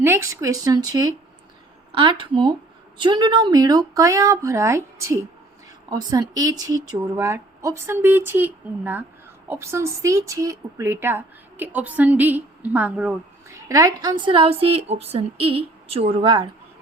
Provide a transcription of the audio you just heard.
Next question છે આઠમો, ઝુંડનો મેળો કયા ભરાય છે? ઓપ્શન એ છે ચોરવાડ, ઓપ્શન બી છે ઉના, ઓપ્શન સી છે ઉપલેટા કે option D Mangrol. Right answer આવશે ઓપ્શન એ ચોરવાડ.